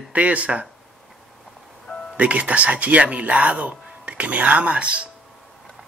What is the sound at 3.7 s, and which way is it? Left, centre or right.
Speech, right.